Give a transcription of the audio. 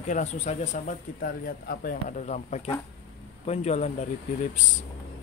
Oke, langsung saja sahabat, kita lihat apa yang ada dalam paket penjualan dari Philips.